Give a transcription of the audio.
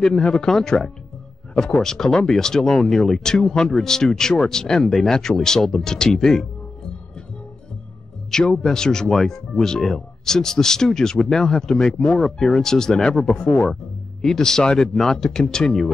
Didn't have a contract. Of course, Columbia still owned nearly 200 Stooge shorts, and they naturally sold them to TV. Joe Besser's wife was ill. Since the Stooges would now have to make more appearances than ever before, he decided not to continue.